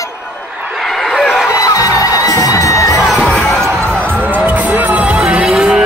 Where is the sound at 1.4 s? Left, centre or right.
Left.